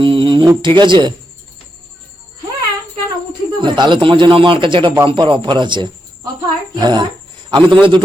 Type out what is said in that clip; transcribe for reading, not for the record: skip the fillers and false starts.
Mood ঠিক আছে? হ্যাঁ, কেন মুড ঠিক না, তাহলে তোমার জন্য আমার কাছে একটা বাম্পার অফার আছে। অফার কি? হ্যাঁ, আমি তোমাকে দুটো।